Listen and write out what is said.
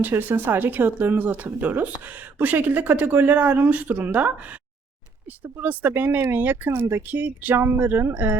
İçerisine sadece kağıtlarımızı atabiliyoruz. Bu şekilde kategorilere ayrılmış durumda. İşte burası da benim evimin yakınındaki camların.